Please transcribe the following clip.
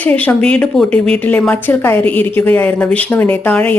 ശേഷം വീട് പൂട്ടി വീട്ടിലെ മച്ചിൽ കയറി ഇരിക്കുകയായിരുന്ന വിഷ്ണുവിനെ താഴെ.